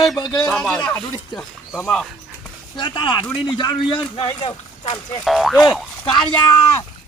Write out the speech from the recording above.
બગડે હાડું નહીં. ભમાવ. તાર હાડું નહીં જાણું યાર. નહીં જાવ, ચાલશે. એ કાળિયા.